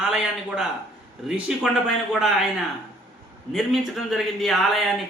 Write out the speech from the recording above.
ఆలయాన్ని కూడా రిషికొండ పైన కూడా ఆయన నిర్మించడం జరిగింది ఆలయాన్ని.